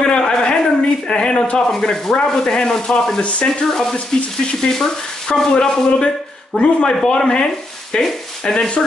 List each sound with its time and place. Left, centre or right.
0.0 s a sound: left
1.7 s speech: centre
3.2 s frying: left
3.4 s sizzle: centre
4.6 s speech: centre